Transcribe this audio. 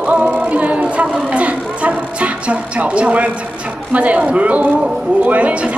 오는 차차차차. 차, 차, 오왼 차차. 맞아요. 돌고 오왼.